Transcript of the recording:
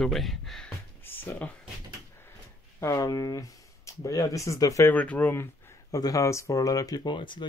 The way. So, but yeah, this is the favorite room of the house for a lot of people. It's